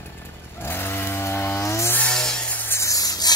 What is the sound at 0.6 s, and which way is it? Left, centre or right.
Chainsaw, left.